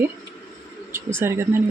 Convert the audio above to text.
చూసారు కదా, నేను.